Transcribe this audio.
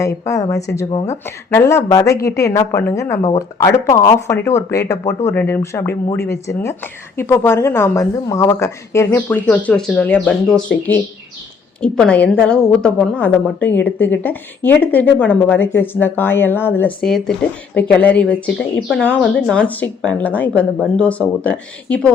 இப்போ அதை மாதிரி செஞ்சுக்கோங்க. நல்லா வதக்கிட்டு என்ன பண்ணுங்கள், நம்ம ஒரு அடுப்பை ஆஃப் பண்ணிவிட்டு ஒரு பிளேட்டை போட்டு ஒரு 2 நிமிஷம் அப்படியே மூடி வச்சுருங்க. இப்போ பாருங்கள், நான் வந்து மாவை ஏற்கனவே புளிக்க வச்சுருந்தோம் இல்லையா பன் தோசைக்கு. இப்போ நான் எந்த அளவு ஊற்ற போகிறேனோ அதை மட்டும் எடுத்துக்கிட்டேன். எடுத்துகிட்டு இப்போ நம்ம வதக்கி வச்சிருந்த காயெல்லாம் அதில் சேர்த்துட்டு இப்போ கிளறி வச்சுட்டேன். இப்போ நான் வந்து நான்ஸ்டிக் பேனில் தான் இப்போ அந்த பன் தோசை ஊற்றுறேன். இப்போ.